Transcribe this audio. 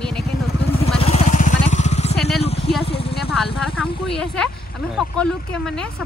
এনেকে নতুন যিমানো মানে চেনেল উঠি আছে, যোনে ভাল ভাল কাম কৰি আছে, আমি সকলোকে মানে।